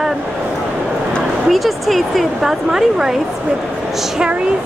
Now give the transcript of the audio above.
We just tasted basmati rice with cherries.